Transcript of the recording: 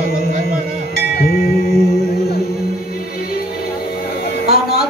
ಆ.